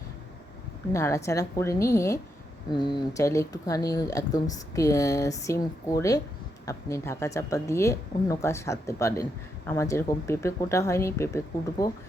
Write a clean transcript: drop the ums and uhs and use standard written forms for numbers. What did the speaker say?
নাড়াচাড়া করে নিয়ে চাইলে একটুখানি একদম সিম করে আপনি ঢাকা চাপা দিয়ে অন্য কাজ সারতে পারেন। আমার যেরকম পেঁপে কোটা হয়নি, পেঁপে কুটবো।